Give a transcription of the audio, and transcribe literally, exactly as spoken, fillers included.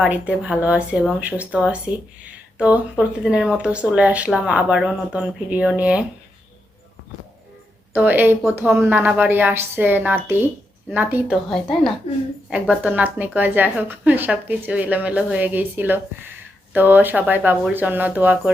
বাড়িতে ভালো আছি এবং সুস্থ আছি। তো প্রতিদিনের মতো চলে আসলাম আবারও নতুন ভিডিও নিয়ে। তো এই প্রথম নানা বাড়ি আসছে নাতি, নাতি তো হয় তাই না? একবার তো নাতনি কয়, যাই হোক সব কিছু এলোমেলো হয়ে গিয়েছিল। তো সবাই বাবুর জন্য দোয়া।